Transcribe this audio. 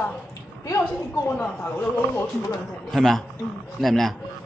幾耐先至乾啊，大佬？你攞住嗰兩隻嘢。係咪啊？靚唔靚啊？